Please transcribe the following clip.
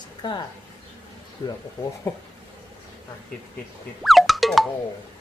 ก้า เกือบโอ้โห อ่ะติดติดติดโอ้โห